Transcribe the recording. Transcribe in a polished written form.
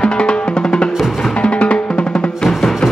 (no speech)